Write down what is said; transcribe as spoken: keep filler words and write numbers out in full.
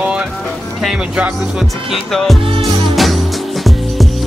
Came and dropped this with Taquito.